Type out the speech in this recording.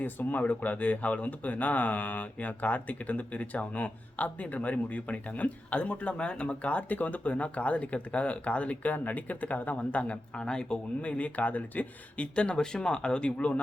சும்மா விடக்கூடாது. அவளை வந்து பார்த்தீங்கன்னா கார்த்திக்கிட்ட இருந்து பிரிச்சாகணும் அப்படின்ற மாதிரி முடிவு பண்ணிட்டாங்க. அது மட்டும் இல்லாமல் நம்ம கார்த்திகை வந்து பார்த்தீங்கன்னா காதலிக்க நடிக்கிறதுக்காக தான் வந்தாங்க. ஆனால் இப்போ உண்மையிலேயே காதலிச்சு இத்தனை வருஷமா, அதாவது இவ்வளோ